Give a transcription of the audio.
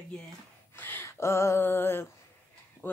Again.